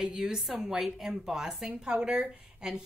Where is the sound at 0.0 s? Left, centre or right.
Centre.